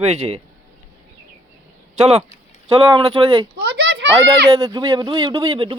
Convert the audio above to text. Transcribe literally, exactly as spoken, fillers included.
পেয়েছে। চলো চলো, আমরা চলে যাই। আই দাই দাই, ডুবে যাবে, ডুবে যাবে, ডুবে যাবে, ডুবে।